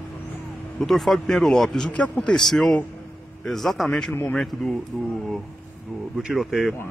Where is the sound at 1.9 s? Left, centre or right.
Left.